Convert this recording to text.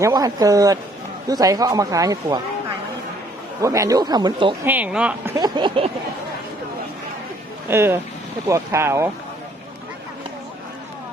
ยังว่าเกิดอยู่ใส่เขาเอามาขายเห็ดปวก ว่าแมนอยุทำเหมือนตกแห้งเนาะ เออเห็ดปวกขาว